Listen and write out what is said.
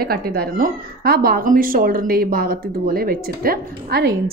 Cut ചെയ്തായിരുന്നു. ആ ഭാഗം ഈ ഷോൾഡറിന്റെ ഈ ഭാഗത്ത് ഇതുപോലെ വെച്ചിട്ട് 1/2 ഇഞ്ച്.